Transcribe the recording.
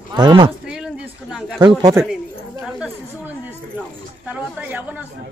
తాగమ్మా. స్త్రీలను తీసుకున్నాం, తాగు, పోతాయి. తర్వాత శిశువులను తీసుకున్నాం, తర్వాత యవ్వనస్తులు.